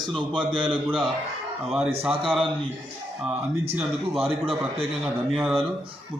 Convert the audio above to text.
ఉపాధ్యాయులకు కూడా వారి సహకారాన్ని అందించినందుకు వారికి కూడా ప్రత్యేకంగా ధన్యవాదాలు.